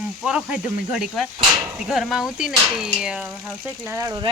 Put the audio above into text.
પોરો ખાધો મેં ઘડીક વાર. તે ઘરમાં ઉતી ને તે હાવ શેકલા રાડો.